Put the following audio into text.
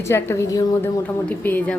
কিছু একটা ভিডিওর মধ্যে মোটামুটি পেয়ে যাবে।